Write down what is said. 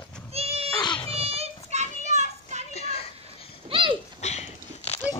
Ei!